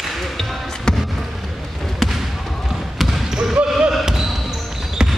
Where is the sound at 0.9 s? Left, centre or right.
Centre.